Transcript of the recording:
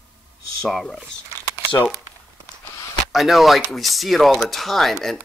Sorrows. So I know, like, we see it all the time, and